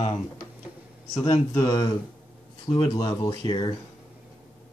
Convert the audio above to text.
So then the fluid level here.